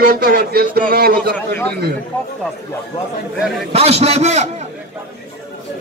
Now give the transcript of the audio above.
Yolda var. Geldim ne olacak ben bilmiyorum. Başladı.